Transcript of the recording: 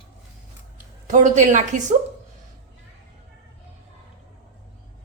થોડું તેલ નાખીશું.